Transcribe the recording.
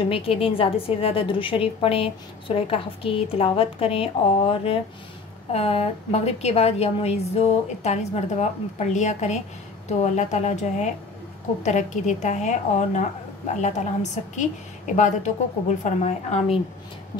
जुम्मे के दिन ज़्यादा से ज़्यादा दुरूद शरीफ पढ़ें, सूरह कहफ़ की तिलावत करें और मगरिब के बाद या मुइज़्ज़ो 41 मरतबा पढ़ लिया करें, तो अल्लाह ताला जो है खूब तरक्की देता है और ना अल्लाह ताला हम सब की इबादतों को कबूल फ़रमाए, आमीन।